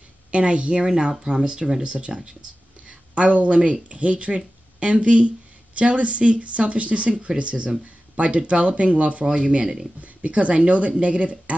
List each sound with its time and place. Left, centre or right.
0.3 s speech: right
9.2 s speech: centre
9.9 s speech: right